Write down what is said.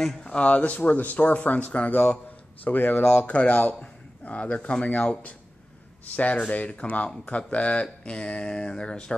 This is where the storefront's going to go. So we have it all cut out. They're coming out Saturday to come out and cut that, and they're going to start.